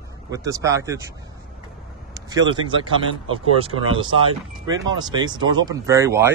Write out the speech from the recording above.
with this package. A few other things that come in, of course, coming around the side. Great amount of space. The doors open very wide.